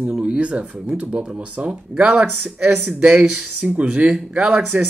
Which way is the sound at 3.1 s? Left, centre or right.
Centre.